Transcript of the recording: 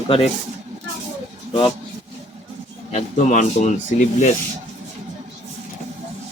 এক টপ, একদম uncommon, sleeveless.